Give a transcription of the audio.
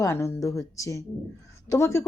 আনন্দ হচ্ছে। তোমাকে।